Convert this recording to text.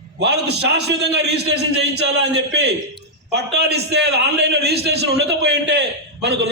వాళ్ళకు శాశ్వతంగా రిజిస్ట్రేషన్ చేయించాలా అని చెప్పి పట్టాలు ఇస్తే అది ఆన్లైన్లో రిజిస్ట్రేషన్ ఉండకపోయి ఉంటే మనకు.